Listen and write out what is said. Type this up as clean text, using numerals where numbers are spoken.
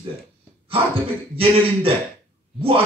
Kartepe genelinde bu